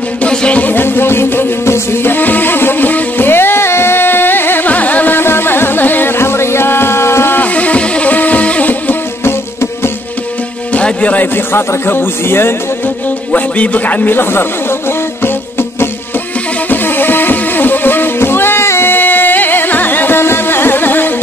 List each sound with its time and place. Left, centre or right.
0.3 s music: centre
0.6 s speech: left
1.7 s music: left
2.1 s music: left
4.6 s carnatic music: left
5.1 s music: left
7.3 s music: left
10.7 s music: left
11.3 s speech: left
13.3 s a man's voice: left
16.6 s music: left
18.9 s carnatic music: left